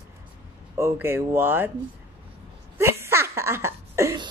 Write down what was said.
Okay, one.